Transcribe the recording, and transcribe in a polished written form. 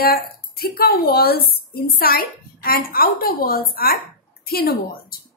There are thicker walls inside and outer walls are thin walled.